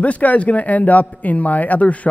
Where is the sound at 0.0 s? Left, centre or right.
Left.